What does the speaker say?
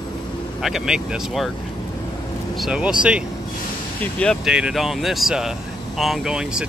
I can make this work. So we'll see. Keep you updated on this ongoing situation.